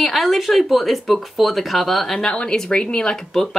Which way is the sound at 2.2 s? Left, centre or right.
Left.